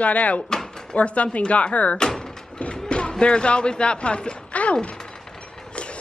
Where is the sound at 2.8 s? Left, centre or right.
Left.